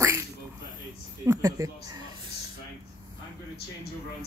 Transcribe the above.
But it will have lost a lot of its strength. I'm going to change over on.